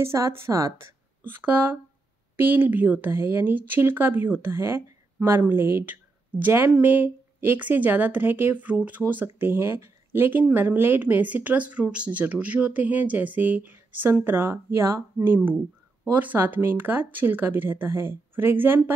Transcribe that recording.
साथ साथ उसका पील भी होता है, यानी छिलका भी होता है। मर्मलेड, जैम में एक से ज़्यादा तरह के फ्रूट्स हो सकते हैं, लेकिन मर्मलेड में सिट्रस फ्रूट्स ज़रूरी होते हैं, जैसे संतरा या नींबू, और साथ में इनका छिलका भी रहता है। For example.